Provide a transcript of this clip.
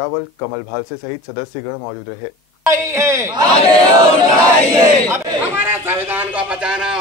रावल, कमल भालसे सहित सदस्यगण मौजूद रहे। हमारे संविधान को बचाना।